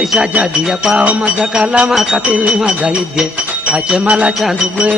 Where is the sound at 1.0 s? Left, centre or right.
Right.